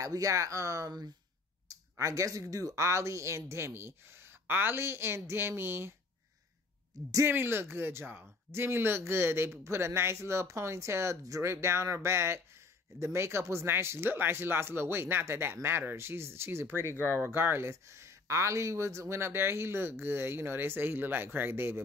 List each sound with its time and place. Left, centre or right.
0.0 s speech: right
2.8 s speech: right
7.2 s speech: right
16.8 s speech: left
17.2 s speech: right